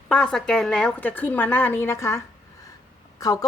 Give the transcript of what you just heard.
ป้าสแกนแล้วจะขึ้นมาหน้านี้นะคะ เขาก็